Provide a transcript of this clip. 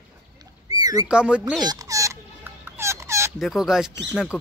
You come with me. देखो guys कितना।